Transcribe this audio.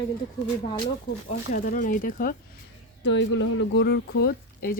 কিন্তু খুবই ভালো, খুব অসাধারণ। এই দেখো, তো এগুলো হলো গরুর খুদ। এই।